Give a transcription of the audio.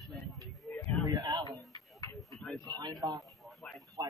Leah Allen replace Heimbach and Klein.